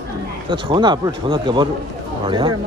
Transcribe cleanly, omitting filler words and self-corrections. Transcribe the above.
这成呢不是成的，胳膊耳的。